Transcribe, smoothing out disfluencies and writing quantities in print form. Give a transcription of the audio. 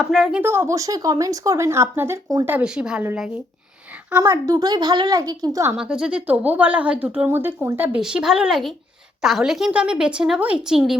আপনারা কিন্তু অবশ্যই কমেন্টস করবেন আপনাদের কোনটা বেশি ভালো লাগে। আমার দুটোই ভালো লাগে, কিন্তু আমাকে যদি তবুও বলা হয় দুটোর মধ্যে কোনটা বেশি ভালো লাগে, তাহলে কিন্তু আমি বেছে নেবো এই চিংড়ি।